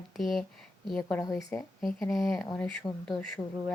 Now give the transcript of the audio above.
দিয়ে ইয়ে করা হয়েছে। এখানে অনেক সুন্দর সরু।